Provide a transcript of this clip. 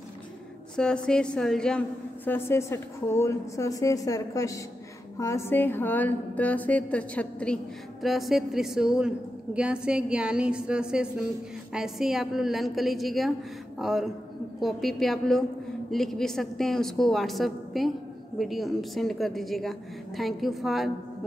स से सलजम, स से षटखोल, स से सरकश, ह से हल, त्र से छतरी, त्र से त्रिशूल, ज्ञ से ज्ञानी, श्र से श्रमिक। ऐसे ही आप लोग लर्न कर लीजिएगा और कॉपी पे आप लोग लिख भी सकते हैं, उसको व्हाट्सएप पे वीडियो सेंड कर दीजिएगा। Thank you for.